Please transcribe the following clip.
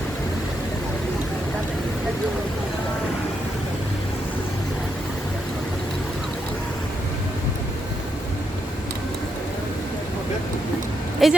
এই যে।